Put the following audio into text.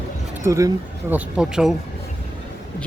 W którym rozpoczął